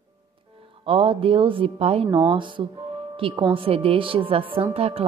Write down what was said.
Ó Deus e Pai nosso, que concedestes a Santa Clara